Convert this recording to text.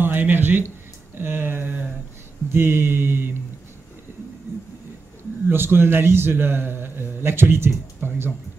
À émerger lorsqu'on analyse l'actualité, par exemple.